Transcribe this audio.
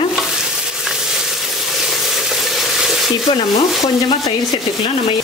இப்போ நம்ம கொஞ்சமாக தயிர் சேர்த்துக்கலாம். நம்ம.